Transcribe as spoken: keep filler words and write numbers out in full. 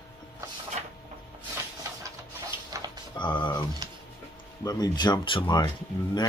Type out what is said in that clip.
Um, let me jump to my next.